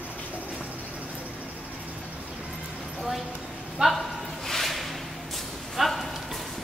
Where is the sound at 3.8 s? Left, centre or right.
Centre.